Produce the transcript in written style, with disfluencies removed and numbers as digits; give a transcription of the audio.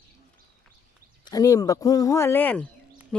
อันนี้บักฮุ่งฮอลแลนด์